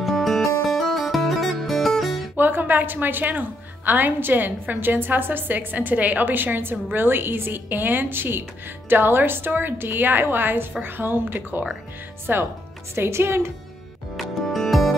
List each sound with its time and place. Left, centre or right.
0.0 s music: centre
2.3 s a woman's voice: right
14.1 s music: centre